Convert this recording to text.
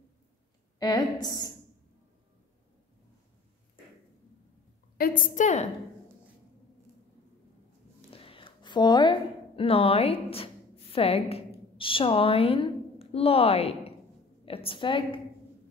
It's 10. 4, night, fig, shine, light. It's fig.